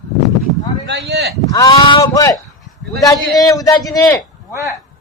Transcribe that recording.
હા ભાઈ, ઉદાજી ને, ઉદાજી ને.